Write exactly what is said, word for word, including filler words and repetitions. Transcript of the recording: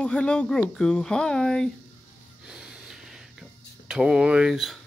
Hello, Grogu. Hi. Got toys.